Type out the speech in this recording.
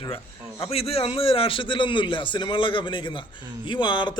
രൂപ. അപ്പോൾ ഇത് അന്ന് രാഷ്ട്രീയത്തിലൊന്നുമില്ല, സിനിമകളിലൊക്കെ അഭിനയിക്കുന്ന ഈ വാർത്ത.